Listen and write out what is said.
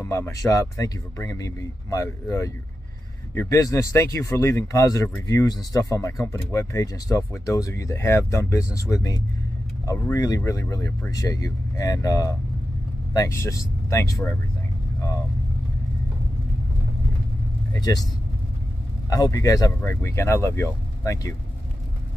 By my shop. Thank you for bringing me your business. Thank you for leaving positive reviews and stuff on my company webpage and stuff with those of you that have done business with me. I really, really, really appreciate you. And thanks, just thanks for everything. I hope you guys have a great weekend. I love you all. Thank you.